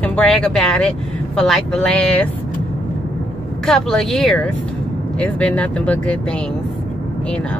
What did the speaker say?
Can brag about it for like the last couple of years. It's been nothing but good things, you know.